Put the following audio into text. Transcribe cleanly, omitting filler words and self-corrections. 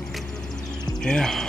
Yeah.